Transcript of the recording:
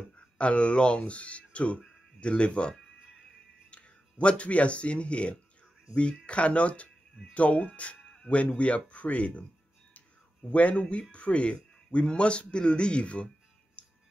and longs to deliver. What we are seeing here, we cannot doubt when we are praying. When we pray, we must believe.